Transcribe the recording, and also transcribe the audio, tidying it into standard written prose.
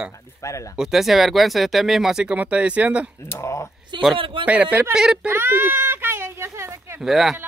Dispárala. ¿Usted se avergüenza de usted mismo, así como está diciendo? No. Sí, se avergüenza. Espera, espera, espera, espera. Ah, calla, yo sé de qué. ¿Verdad?